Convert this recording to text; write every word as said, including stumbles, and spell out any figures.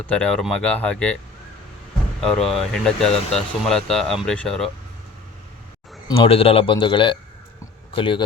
ಅವ್ರ ಮಗ ಹಾಗೆ ಅವರ ಹೆಂಡತಿ ಆದಂಥ ಸುಮಲತಾ ಅಂಬರೀಷ್ ಅವರು. ನೋಡಿದ್ರಲ್ಲ ಬಂಧುಗಳೇ, ಕಲಿಯುಗ.